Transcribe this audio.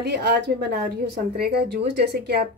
आज मैं बना रही हूँ संतरे का जूस। जैसे कि आप